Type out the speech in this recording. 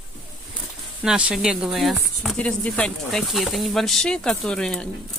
Наша леговая. Интересно, детальки какие. Это небольшие, которые...